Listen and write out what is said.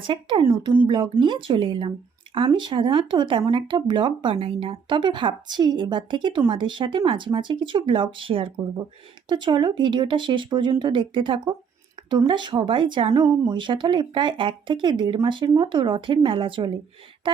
আজ একটা নতুন ব্লগ নিয়ে চলে এলাম। আমি সাধারণত তেমন একটা ব্লগ বানাই না, তবে ভাবছি এবার থেকে তোমাদের সাথে মাঝে মাঝে কিছু ব্লগ শেয়ার করব। তো চলো ভিডিওটা শেষ পর্যন্ত দেখতে থাকো। তোমরা সবাই জানো মহিষাদলে প্রায় 1 থেকে 1.5 মাসের মতো রথের মেলা চলে। তাই।